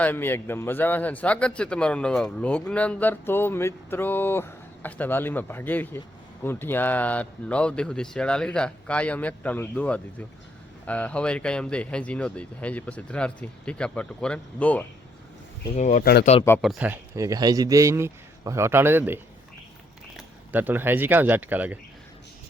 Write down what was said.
એમ એકદમ મજામાં છે ને. સ્વાગત છે તમારું નવા વ્લોગના અંદર. તો મિત્રો, આસ્તા વાલીમાં ભાગે છે કુંઠિયા 9 દી સુધી શેડા લીધા, કાયમ એકટાણું દોવા દીધું. હવારે કાયમ દે, હેંજી ન દઈ, હેંજી પછી ધ્રારથી ટીકા પાટું કરે ને દોવા. તો અટાણે તલ પાપડ થાય એ કે હેંજી દે નહીં, પછી અટાણે દે દે તાર તને હેંજી કામ ઝાટકા લાગે.